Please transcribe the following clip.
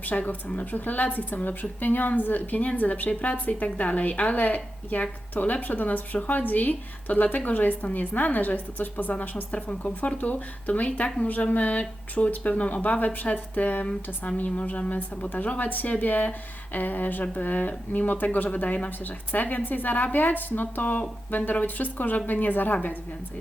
Lepszego, chcemy lepszych relacji, chcemy lepszych pieniędzy, lepszej pracy i tak dalej, ale jak to lepsze do nas przychodzi, to dlatego, że jest to nieznane, że jest to coś poza naszą strefą komfortu, to my i tak możemy czuć pewną obawę przed tym, czasami możemy sabotażować siebie, żeby mimo tego, że wydaje nam się, że chcę więcej zarabiać, no to będę robić wszystko, żeby nie zarabiać więcej.